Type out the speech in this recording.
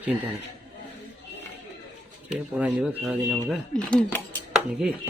চিন্তা নেই, কে পড়াই দেবে সারাদিন আমাকে নাকি?